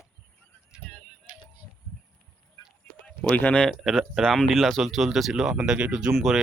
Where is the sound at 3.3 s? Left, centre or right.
Left.